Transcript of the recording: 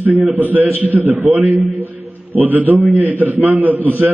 На постоечките депонии, одведување и третман на атмосфера.